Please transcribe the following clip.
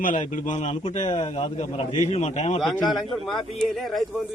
మళ్ళీ ఇప్పుడు మనం అనుకుంటే కాదుగా, మరి అది చేసి మన టైం దొంగ మాఫీ చేయలే రైతు బంధు.